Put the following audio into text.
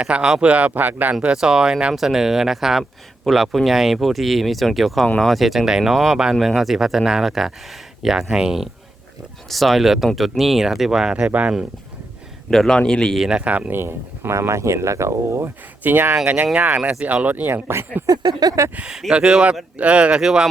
นะครับเอาเพื่อผลักดันเพื่อซอยนำเสนอนะครับ ผู้หลักผู้ใหญ่ผู้ที่มีส่วนเกี่ยวข้องเนาะเทจังใดเนาะบ้านเมืองเฮาสิพัฒนาแล้วก็อยากให้ ซอยเหลือตรงจุดนี้นะครับ ที่ว่าไทบ้าน เดือดร้อนอีหลีนะครับ นี่มาเห็นแล้วก็โอ้ยสิย่างกันยังยากนะสิเอารถอีหยังไป ก็คือว่า